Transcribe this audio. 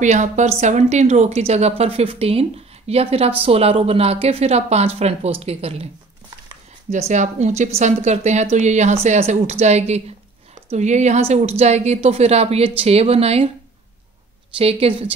यहाँ पर 17 रो की जगह पर 15 या फिर आप 16 रो बना के फिर आप 5 फ्रंट पोस्ट की कर लें। जैसे आप ऊंचे पसंद करते हैं तो ये यहाँ से ऐसे उठ जाएगी, तो ये यहाँ से उठ जाएगी, तो फिर आप ये 6 बनाएं, 6 के।